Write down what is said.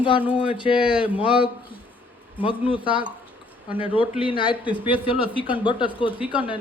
જમવાનું છે મગનું શાક અને રોટલી ને આજથી special chicken butterscotch chicken.